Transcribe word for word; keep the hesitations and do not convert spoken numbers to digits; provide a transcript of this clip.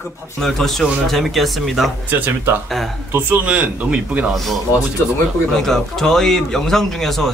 오늘 더쇼 오늘 재밌게 했습니다. 진짜 재밌다. 네. 더쇼는 너무 이쁘게 나와서 아, 진짜 너무 예쁘게 그러니까 저희 영상 중에서.